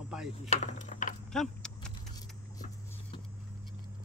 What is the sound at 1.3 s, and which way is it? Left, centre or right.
Keys jangling, centre.